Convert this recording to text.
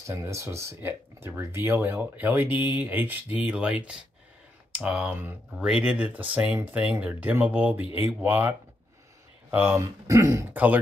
And this was it, the Reveal LED HD light, rated at the same thing. They're dimmable, the 8 watt, color.